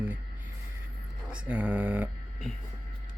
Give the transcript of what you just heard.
Nih.